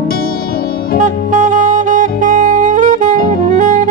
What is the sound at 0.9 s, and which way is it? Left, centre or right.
Saxophone, right.